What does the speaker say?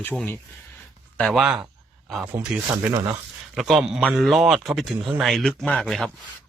ช่วงนี้ แต่ว่า ผมถือสั่นไปหน่อยเนาะแล้วก็มันลอดเข้าไปถึงข้างในลึกมากเลยครับ